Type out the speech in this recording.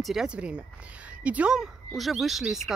Терять время. Идем, уже вышли из